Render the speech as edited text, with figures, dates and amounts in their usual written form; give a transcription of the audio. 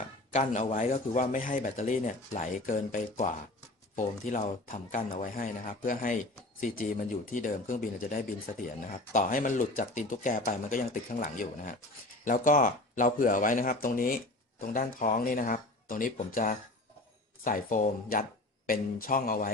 กั้นเอาไว้ก็คือว่าไม่ให้แบตเตอรี่เนี่ยไหลเกินไปกว่าโฟมที่เราทำกั้นเอาไว้ให้นะครับ เพื่อให้ CG มันอยู่ที่เดิมเครื่องบินเราจะได้บินเสถียรนะครับ ต่อให้มันหลุดจากตีนตุ๊กแกไปมันก็ยังติดข้างหลังอยู่นะฮะแล้วก็เราเผื่อไว้นะครับ ตรงนี้ตรงด้านท้องนี่นะครับ ตรงนี้ผมจะ ใส่โฟมยัดเป็นช่องเอาไว้